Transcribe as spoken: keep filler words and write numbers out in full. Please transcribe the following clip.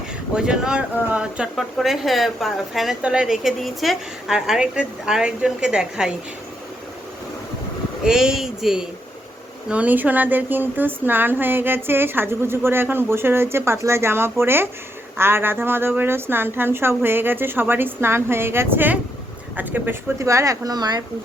ওই জন্য চটপট করে ফ্যানের তলায় রেখে দিয়েছে। আর আরেকটা আরেকজনকে দেখাই, এই যে ননী সোনাদের কিন্তু স্নান হয়ে গেছে, সাজুগুজু করে এখন বসে রয়েছে পাতলা জামা পরে। আর রাধা মাধবেরও স্নান টান সব হয়ে গেছে, সবারই স্নান হয়ে গেছে। আজকে বৃহস্পতিবার, এখনও মায়ের পুজো।